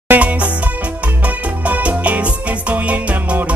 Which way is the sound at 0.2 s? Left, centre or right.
Right.